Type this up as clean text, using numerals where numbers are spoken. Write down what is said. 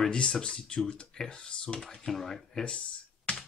Already substitute F, so I can write S.